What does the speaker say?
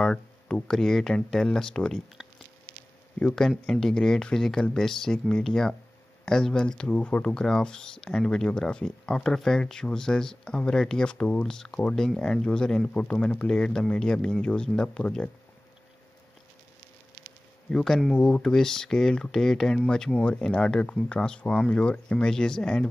Art to create and tell a story. You can integrate physical basic media as well through photographs and videography. After Effects uses a variety of tools, coding and user input to manipulate the media being used in the project. You can move, twist, scale, rotate and much more in order to transform your images and